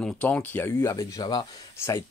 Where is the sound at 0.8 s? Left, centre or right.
Left.